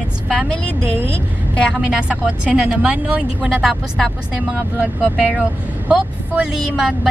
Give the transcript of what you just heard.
It's family day, kaya kami nasa kotse na naman, no? Hindi ko natapos-tapos na yung mga vlog ko, pero hopefully.